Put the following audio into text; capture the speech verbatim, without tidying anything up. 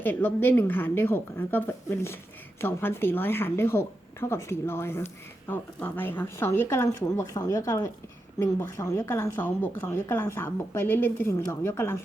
เอ็ดลบด้วยหนึ่งหารด้วยหกนะก็เป็น สองพันสี่ร้อยหารด้วยหกเท่ากับสี่ร้อยครับเอาต่อไปครับสองยกกำลังศูนย์บวกสองยกกำลังหนึ่งบวกสองยกกำลังสองบวกสองยกกำลังสามบวกไปเรื่อยๆจนถึงสองยกกำลัง